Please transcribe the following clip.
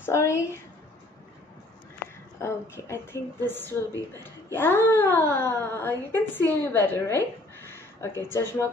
Sorry. Okay, I think this will be better. Yeah, you can see me better, right? Okay, Chashmah.